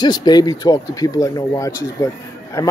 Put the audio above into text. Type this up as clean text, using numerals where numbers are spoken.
Just baby talk to people that know watches, but I